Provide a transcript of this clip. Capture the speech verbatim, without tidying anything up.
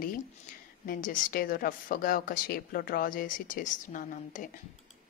నేను జస్ట్ ఏదో రఫ్గా ఒక షేప్లో డ్రా చేసి చేస్తున్నాను అంతే.